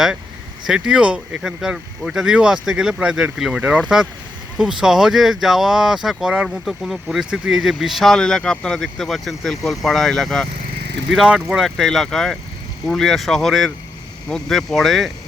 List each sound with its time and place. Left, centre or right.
0.7 s speech: centre
11.1 s speech: centre